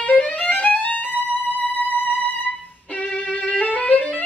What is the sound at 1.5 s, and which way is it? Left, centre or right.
Music, left.